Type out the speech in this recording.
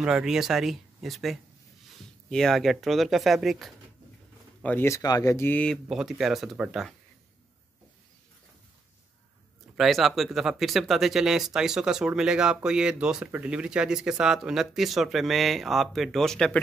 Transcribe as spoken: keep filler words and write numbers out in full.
Embroidery है सारी इस पर। ये आ गया ट्राउज़र का फैब्रिक और ये इसका आ गया जी बहुत ही प्यारा सा दुपट्टा। प्राइस आपको एक दफ़ा फिर से बताते चलें, सताईस सौ का सूट मिलेगा आपको ये दो सौ रुपये डिलीवरी चार्ज के साथ। उनतीस सौ रुपये में आप डोर स्टेप।